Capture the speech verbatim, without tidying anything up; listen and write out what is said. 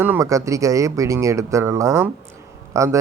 நம்ம கத்திரிக்காயை பிடுங்கி எடுத்துடலாம். அந்த.